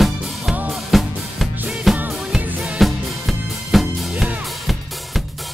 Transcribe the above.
오, 즐거운 인생. Yeah.